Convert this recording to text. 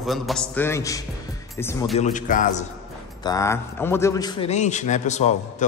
Bastante esse modelo de casa, tá? É um modelo diferente, né, pessoal?